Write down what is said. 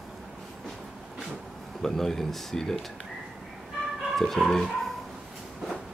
But now you can see that definitely.